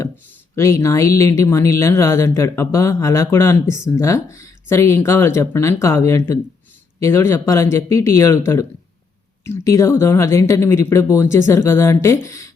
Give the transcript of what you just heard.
ఏయ్ నా ఇల్లు ఏంటి మన ఇల్లు అని రాదంటాడు. అబ్బా అలా కూడా అనిపిస్తుందా, సరే ఏం కావాలో చెప్పండి అని కావ్య అంటుంది. ఏదో ఒకటి చెప్పాలని చెప్పి టీ అడుగుతాడు. టీ తాగుదాం, అదేంటంటే మీరు ఇప్పుడే భోంచేశారు కదా అంటే,